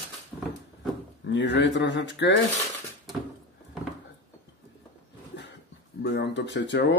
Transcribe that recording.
Niżej troszeczkę, by nam to przecięło.